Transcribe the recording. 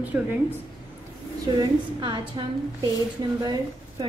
Students आज हम page number.